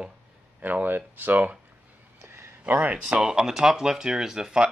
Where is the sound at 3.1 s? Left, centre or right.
Centre.